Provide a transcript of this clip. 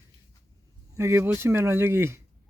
여기 보시면은 여기.